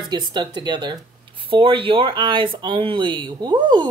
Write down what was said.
Get stuck together. For Your Eyes Only. Woo!